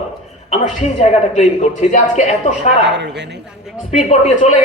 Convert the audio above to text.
আমরা সেই জায়গাটা ক্লেম করছি যে আজকে এত সারা স্পিড বোট নিয়ে চলে।